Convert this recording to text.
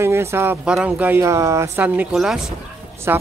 Ngayon sa Barangay San Nicolas sa